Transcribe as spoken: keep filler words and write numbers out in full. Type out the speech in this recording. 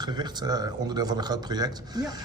Gericht, uh, onderdeel van een groot project. Ja.